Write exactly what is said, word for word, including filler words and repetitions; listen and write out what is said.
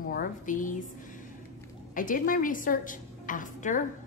More of these. I did my research after.